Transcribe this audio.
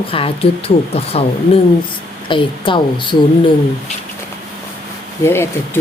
ขา จุดธูปกับเขา 1 เอ้ย 901 เดี๋ยวแอดจะจุ